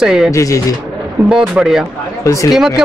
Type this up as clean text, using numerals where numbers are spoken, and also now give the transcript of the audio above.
सही है। जी जी जी, बहुत बढ़िया। कीमत क्या?